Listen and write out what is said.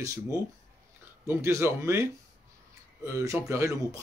Ce mot. Donc désormais, j'emploierai le mot.